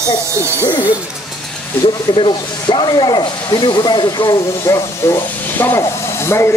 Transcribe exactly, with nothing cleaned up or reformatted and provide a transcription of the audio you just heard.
Op zeven zit inmiddels Danielle, die nu voorbij geschoven wordt door Sanne Meijer.